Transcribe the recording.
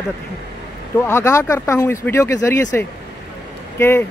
है। तो आगाह करता हूँ इस वीडियो के ज़रिए से कि।